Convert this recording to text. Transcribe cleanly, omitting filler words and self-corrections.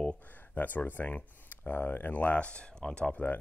That sort of thing. And last, on top of that,